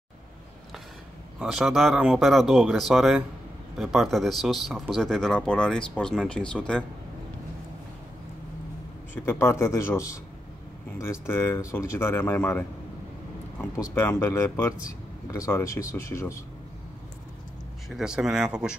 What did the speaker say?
Așadar, am operat două gresoare pe partea de sus a fuzetei de la Polaris Sportsman 500 și pe partea de jos, unde este solicitarea mai mare. Am pus pe ambele părți gresoare și sus și jos. Și de asemenea am făcut și